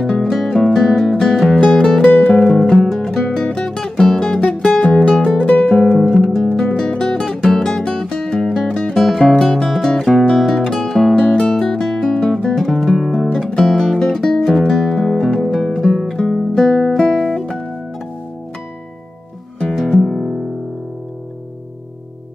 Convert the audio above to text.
(no speech)